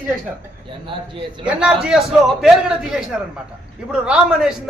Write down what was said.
తీసేసినారు. NRGS లో పేరు కూడా తీసేసినారు అనమాట. ఇప్పుడు రామ్ అనేసిన.